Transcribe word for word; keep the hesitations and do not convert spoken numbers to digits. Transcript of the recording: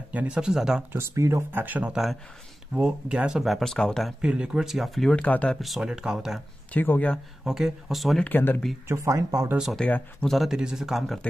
यानी सबसे ज़्यादा जो speed of action होता है वो गैस और वेपर्स का होता है, फिर लिक्विड्स या फ्लूइड का आता है, फिर सॉलिड का होता है। ठीक हो गया, ओके। और सॉलिड के अंदर भी जो फाइन पाउडर्स होते हैं वो ज़्यादा तेज़ी से काम करते।